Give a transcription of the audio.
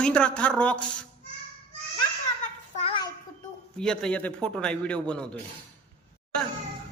Mahindra Thar Roxx. येतं येतं, photo नाही, व्हिडिओ बनवतोय.